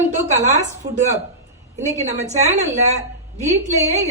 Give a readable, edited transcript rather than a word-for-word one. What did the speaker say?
To Kala's food hub. இன்னைக்கு நம்ம சேனல்ல வீட்லயே